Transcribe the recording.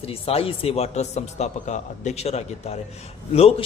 ಶ್ರೀ ಸಾಯಿ ಸೇವಾ ಟ್ರಸ್ಟ್ ಸಂಸ್ಥಾಪಕ ಅಧ್ಯಕ್ಷರಾಗಿದ್ದಾರೆ. ಲೋಕ.